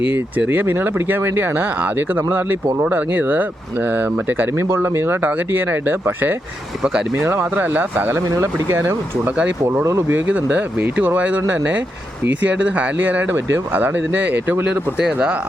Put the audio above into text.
ഈ ചെറിയ മീനുകളെ പിടിക്കാൻ വേണ്ടിയാണ് ആദ്യമൊക്കെ നമ്മുടെ നാട്ടിൽ ഈ പൊള്ളോട് ഇറങ്ങിയത്, മറ്റേ കരിമീൻ പോലുള്ള മീനുകളെ ടാർഗറ്റ് ചെയ്യാനായിട്ട്. പക്ഷേ ഇപ്പോൾ കരിമീനുകളെ മാത്രമല്ല സകല മീനുകളെ പിടിക്കാനും ചൂണ്ടക്കാർ ഈ പൊള്ളോടുകൾ ഉപയോഗിക്കുന്നുണ്ട്. വെയിറ്റ് കുറവായതുകൊണ്ട് തന്നെ ഈസി ആയിട്ട് ഇത് ഹാൻഡിൽ ചെയ്യാനായിട്ട് പറ്റും. അതാണ് ഇതിന്റെ ഏറ്റവും വലിയൊരു പ്രത്യേകത.